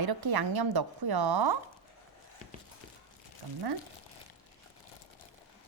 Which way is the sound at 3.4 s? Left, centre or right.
Right.